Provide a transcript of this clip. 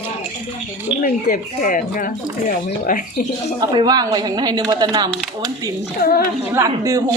คุณหนึ่งเจ็บแขนค่ะเขย่าไม่ไหว เอาไปว่างไว้ข้างในนึกว่าแตะนำโอวัลติน หลักดื่มของ